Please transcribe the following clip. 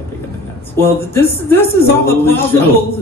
In the nuts. Well, this is all the plausible.